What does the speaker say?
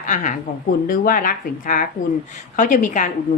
อาหารของคุณหรือว่ารักสินค้าคุณ เขาจะมีการอุดหนุน